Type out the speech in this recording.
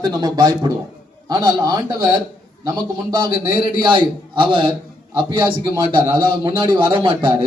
நம்ம பயப்படுவோம். ஆனால் ஆண்டவர் நமக்கு முன்பாக நேரடியாய் அவர் அப்பியாசிக்க மாட்டார், அதாவது முன்னாடி வர மாட்டாரு.